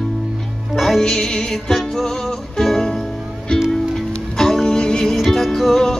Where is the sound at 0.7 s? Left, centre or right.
Centre.